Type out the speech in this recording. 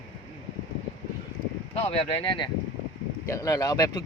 เขาเอาแบบใดแน่เนี่ย จักแล้วเราเอาแบบทุก